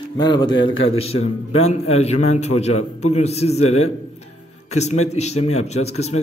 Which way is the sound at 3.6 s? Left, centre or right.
Left.